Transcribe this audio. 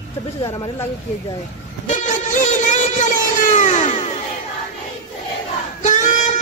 26,000 हमारे लागू किए जाए। नहीं चलेगा। काम।